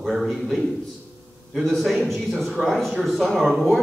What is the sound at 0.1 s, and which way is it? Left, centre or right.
Speech, centre.